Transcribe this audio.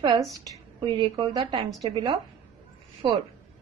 First, we recall the times table of 4.